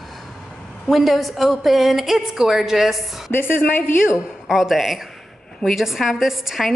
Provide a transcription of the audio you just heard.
Windows open, it's gorgeous. This is my view all day. We just have this tiny